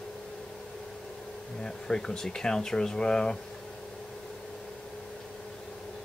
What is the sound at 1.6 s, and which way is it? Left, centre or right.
Speech, centre.